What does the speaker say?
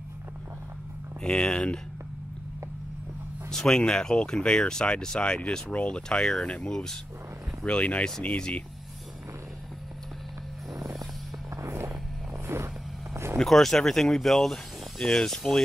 And swing that whole conveyor side to side. You just roll the tire and it moves really nice and easy. And of course, everything we build is fully